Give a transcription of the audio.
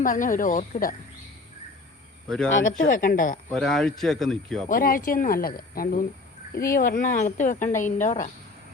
പറഞ്ഞ ഒരു ഓർക്കിഡ അകത്ത് വെക്കേണ്ടതാ. ഒരാഴ്ചയൊക്കെ നിൽക്കുക. ഒരാഴ്ചയൊന്നും അല്ലത്, 2-3. ഇത് ഈ ഒരെണ്ണം അകത്ത് വെക്കണ്ട ഇൻഡോറാ.